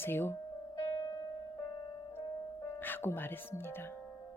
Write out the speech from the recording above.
하고 말했습니다.